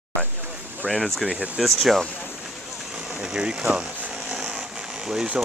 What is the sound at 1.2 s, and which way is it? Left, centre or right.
Speech, centre.